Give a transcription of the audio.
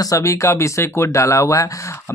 सभी का विषय कोड डाला हुआ है।